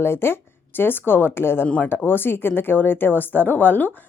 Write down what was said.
అయితే చేసుకోవట్లేదు అనమాట. ఓసీ కిందకి ఎవరైతే వస్తారో వాళ్ళు.